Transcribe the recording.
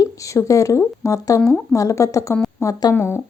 Sugar మొత్తము, మలబద్ధకము మొత్తము.